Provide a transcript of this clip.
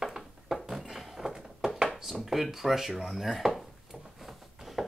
Some good pressure on there.